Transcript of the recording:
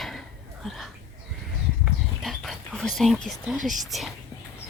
Гора. Так от по вузенькій стежечці.